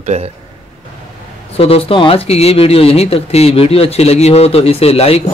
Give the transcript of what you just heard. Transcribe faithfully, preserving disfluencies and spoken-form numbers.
पे है। सो दोस्तों, आज की ये वीडियो यहीं तक थी। वीडियो अच्छी लगी हो तो इसे लाइक।